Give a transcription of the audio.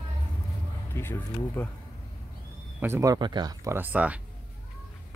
Aqui, jujuba. Mas vamos embora pra cá, para assar.